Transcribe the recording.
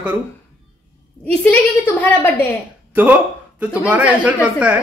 करूं? इसलिए क्योंकि तुम्हारा बर्थडे है। तो तुम्हारा इंसल्ट बनता है।